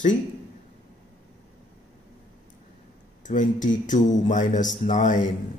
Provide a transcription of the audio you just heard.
3. 22 minus 9.